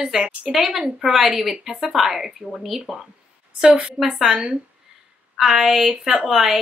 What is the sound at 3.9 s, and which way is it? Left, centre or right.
Speech, centre.